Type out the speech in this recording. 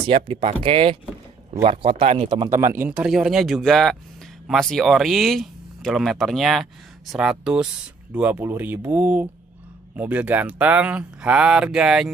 Siap dipakai luar kota nih teman-teman. Interiornya juga masih ori, kilometernya 120.000. Mobil ganteng, harganya.